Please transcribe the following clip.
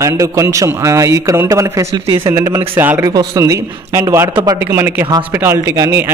And కొంచెం ఇక్కడ ఉంటే మనకి ఫెసిలిటీస్ ఏంటంటే మనకి శాలరీ వస్తుంది. అండ్ వాటితో పాటుకి మనకి హాస్పిటాలిటీ కానీ.